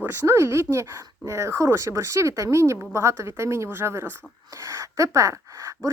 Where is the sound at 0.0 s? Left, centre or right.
Right.